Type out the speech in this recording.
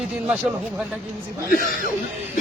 3 মাস হলো মোবাইলটা কিনছি ভাই।